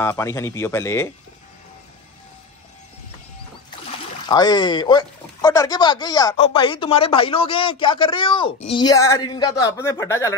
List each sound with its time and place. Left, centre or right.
0.0 s speech: centre
4.3 s speech: centre